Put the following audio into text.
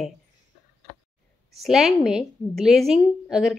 Slang में glazing अगर।